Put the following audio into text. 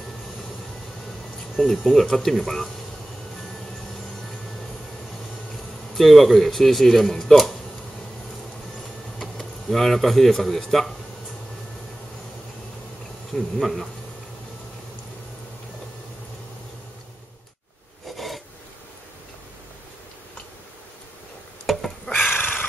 今度1本ぐらい買ってみようかな。というわけで CC レモンと柔らかヒレカツでした。うん、うまいな。